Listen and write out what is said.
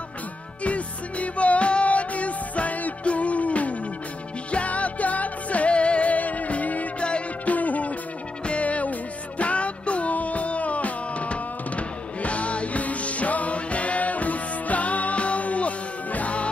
И с него не сойду, я до цели дойду, не устану. Я еще не устал, я.